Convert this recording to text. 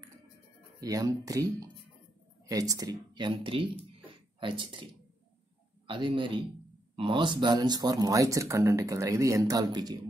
M3 H3, M3 H3. அதே மாதிரி mass balance for moisture கண்டென்ட்டுக்கு எழுதுறேன். இது என்தால்பிக்கு.